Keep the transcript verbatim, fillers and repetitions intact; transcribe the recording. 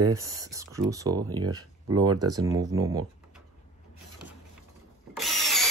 This screw so your blower doesn't move no more.